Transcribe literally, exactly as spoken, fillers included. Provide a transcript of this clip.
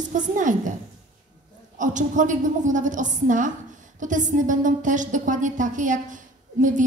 Wszystko znajdę. O czymkolwiek by mówił, nawet o snach, to te sny będą też dokładnie takie, jak my wiemy.